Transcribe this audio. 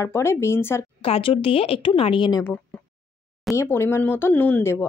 তারপরে বিনস আর গাজর দিয়ে একটু নাড়িয়ে নেব। নিয়ে পরিমাণ মতো নুন দেবো।